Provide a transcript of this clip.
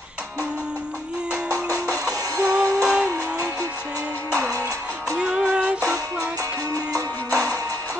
Know you. All I know is you say hello. And your eyes look like coming home.